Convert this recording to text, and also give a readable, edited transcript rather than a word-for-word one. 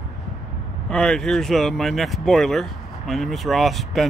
All right, here's my next boiler. My name is Ross.